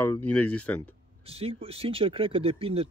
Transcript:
Inexistent. Sincer, cred că depinde.